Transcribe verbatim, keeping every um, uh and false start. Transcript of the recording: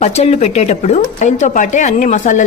పచ్చళ్ళు పెట్టేటప్పుడు ఆయిల్తో పాటే అన్ని మసాలాలు.